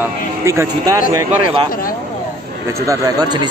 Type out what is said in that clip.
3 juta 2 ekor ya, Pak. 3 juta 2 ekor jenis.